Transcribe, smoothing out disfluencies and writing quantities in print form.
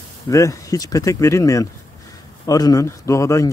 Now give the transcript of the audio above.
Ve hiç petek verilmeyen arının doğadan